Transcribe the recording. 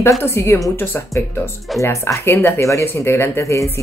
Impacto siguió en muchos aspectos. Las agendas de varios integrantes de NCT.